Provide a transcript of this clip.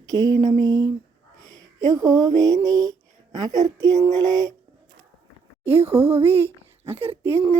ണമേ. യഹോവേ, നീ അകൃത്യങ്ങളെ, യഹോവേ, അകൃത്യങ്ങൾ.